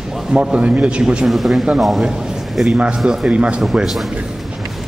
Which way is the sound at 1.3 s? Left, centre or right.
Centre.